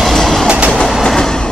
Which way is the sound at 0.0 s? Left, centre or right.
Centre.